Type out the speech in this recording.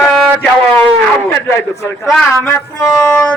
द्यावा। काम क्रोध।